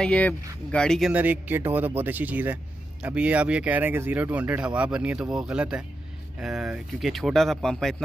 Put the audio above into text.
ये गाड़ी के अंदर एक किट हो तो बहुत अच्छी चीज़ है। अभी ये आप ये कह रहे हैं कि 0 to 100 हवा भरनी है तो वो गलत है, क्योंकि छोटा सा पंप है, इतना।